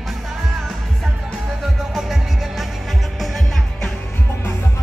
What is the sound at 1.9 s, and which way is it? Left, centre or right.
Music, centre.